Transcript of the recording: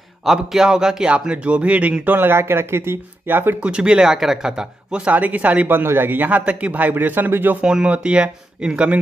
अब क्या होगा कि आपने जो भी रिंगटोन लगा के रखी थी या फिर कुछ भी लगा के रखा था वो सारी की सारी बंद हो जाएगी। यहाँ तक कि वाइब्रेशन भी जो फ़ोन में होती है, इनकमिंग।